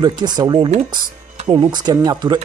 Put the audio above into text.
Aqui, esse é o Lolux. Lolux que é a miniatura